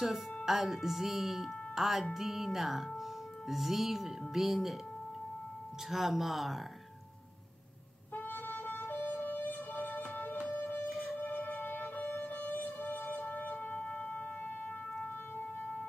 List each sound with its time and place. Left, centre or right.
0.5 s speech: centre
5.9 s speech: centre
8.1 s music: left
10.9 s wind instrument: centre
11.1 s music: left